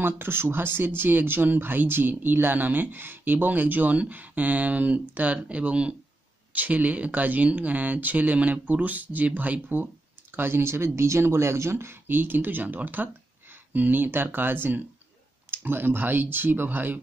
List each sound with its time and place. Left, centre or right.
0.0 s speech: right